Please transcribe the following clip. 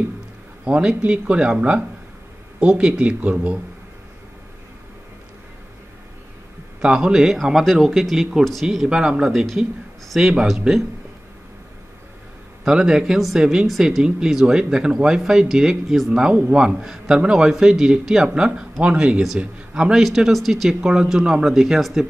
অনে ক্লিক করে আমরা ওকে ক্লিক করব। তাহলে আমাদের ওকে ক্লিক করছি, এবার আমরা দেখি সেভ আসবে। তাহলে দেখেন saving setting please wait, দেখেন WiFi direct is now on, তার মানে ওয়াইফাই ডিরেক্টই আপনার অন হয়ে গেছে। আমরা স্ট্যাটাসটি চেক করার জন্য আমরা দেখে আসতে